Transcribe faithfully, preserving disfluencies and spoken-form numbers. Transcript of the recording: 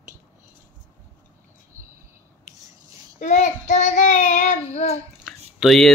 तो ये।